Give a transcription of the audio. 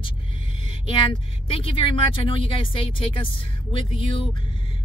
And thank you very much. I know you guys say take us with you.